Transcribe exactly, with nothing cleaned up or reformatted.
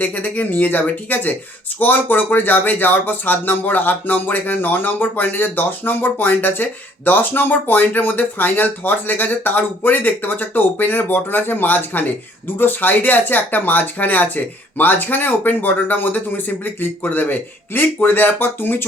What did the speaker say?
দেখে দেখে নিয়ে যাবে, ঠিক আছে? স্ক্রল করে করে যাবে, যাওয়ার পর সাত নম্বর, আট নম্বর, এখানে ন নম্বর পয়েন্ট আছে, দশ নম্বর পয়েন্ট আছে। দশ নম্বর পয়েন্টের মধ্যে ফাইনাল থটস লেখা আছে। তার উপরেই দেখতে পাচ্ছ একটা ওপেনের বটন আছে মাঝখানে, দুটো সাইডে আছে, একটা মাঝখানে আছে। মাঝখানে ওপেন বটনটার মধ্যে তুমি সিম্পলি ক্লিক করে দেবে। ক্লিক করে দেওয়ার পর তুমি।